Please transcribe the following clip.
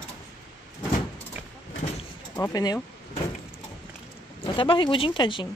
Ó o pneu. Tá até barrigudinho, tadinho.